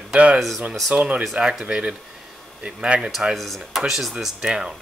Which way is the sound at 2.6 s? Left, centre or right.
Right.